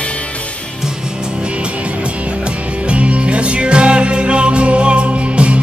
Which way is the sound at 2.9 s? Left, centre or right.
Right.